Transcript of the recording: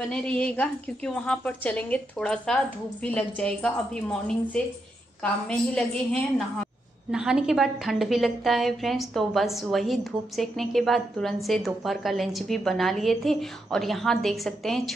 बने रहिएगा क्योंकि वहाँ पर चलेंगे, थोड़ा सा धूप भी लग जाएगा। अभी मॉर्निंग से काम में ही लगे हैं, नहाने के बाद ठंड भी लगता है फ्रेंड्स, तो बस वही धूप सेकने के बाद तुरंत से दोपहर का लंच भी बना लिए थे। और यहाँ देख सकते हैं।